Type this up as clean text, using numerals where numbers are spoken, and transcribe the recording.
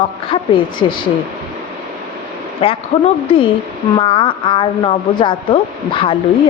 রক্ষা পেয়েছে সে। এখন অবধি মা আর নবজাতক ভালোই।